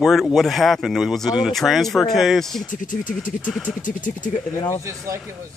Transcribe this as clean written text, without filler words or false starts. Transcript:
What happened? Was it in a transfer case? And then all just like it was.